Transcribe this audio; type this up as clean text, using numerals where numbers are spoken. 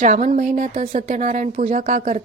श्रावण महिन्यातच सत्यनारायण पूजा का करतात?